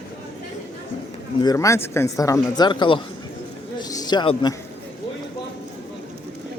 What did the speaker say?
Вірменська, інстаграмне дзеркало. Ще одне.